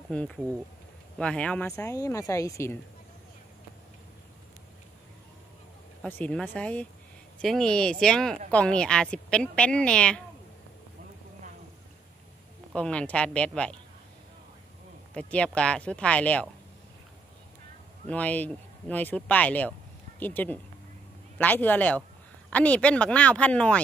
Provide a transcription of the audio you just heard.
หุ่งผู้ ว่าให้เอามาใส่ มาใส่สิ้น เอาสิ้นมาใส่ เสียงนี่ เสียงกล้องนี่อาจสิเป็นๆ แหน่ กล้องนั้นชาร์จแบตไว้ กระเจี๊ยบกะสุดท้ายแล้ว หน่วยสุดปลายแล้ว กินจนหลายเทื่อแล้ว อันนี้เป็นบักนาวพันธุ์น้อย